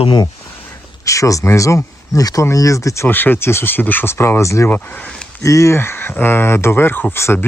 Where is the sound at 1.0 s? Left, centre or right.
Left.